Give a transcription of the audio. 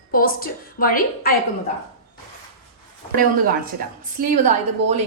Post വഴി അയക്കുന്നതാണ്. ഇവിടെ ഒന്ന് കാണിച്ചു തരാം. സ്ലീവ് ഇതാ ഇതുപോലെ.